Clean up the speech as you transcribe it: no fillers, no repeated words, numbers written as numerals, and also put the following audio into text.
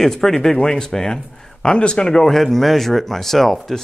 It's pretty big wingspan. I'm just going to go ahead and measure it myself just